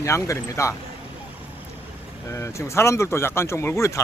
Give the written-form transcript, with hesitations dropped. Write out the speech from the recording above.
양들입니다. 지금 사람들도 약간 좀 얼굴이 다.